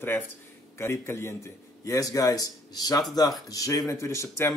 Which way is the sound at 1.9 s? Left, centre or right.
Left.